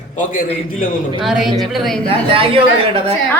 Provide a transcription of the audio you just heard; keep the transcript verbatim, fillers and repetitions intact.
Okay, റേഞ്ചില്ലെന്നു. ആ, range, ഇവിടെ range. Thank you.